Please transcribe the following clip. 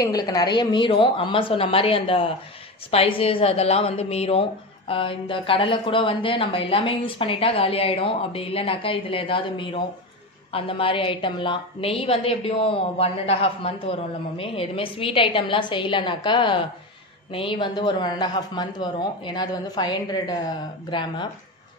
எங்களுக்கு நிறைய மீறும். அம்மா சொன்ன மாதிரி அந்த ஸ்பைசஸ் அதெல்லாம் வந்து மீறும். இந்த கடலை கூட வந்து நம்ம எல்லாமே யூஸ் பண்ணிட்டா காலி ஆகிடும். அப்படி இல்லைனாக்கா இதில் ஏதாவது மீறும். அந்த மாதிரி ஐட்டம்லாம். நெய் வந்து எப்படியும் 1.5 மந்த் வரும்ல மம்மி. எதுவுமே ஸ்வீட் ஐட்டம்லாம் செய்யலைனாக்கா நெய் வந்து ஒரு 1.5 மந்த் வரும். ஏன்னா அது வந்து 500 கிராமு.